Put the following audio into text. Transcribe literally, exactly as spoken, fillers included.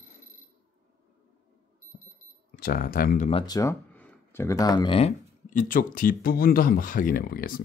자, 다이아몬드 맞죠? 자, 그 다음에 이쪽 뒷부분도 한번 확인해 보겠습니다.